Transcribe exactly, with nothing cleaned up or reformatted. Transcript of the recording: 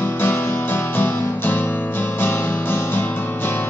(no speech)